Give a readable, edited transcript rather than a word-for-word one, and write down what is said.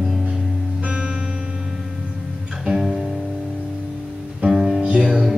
眼。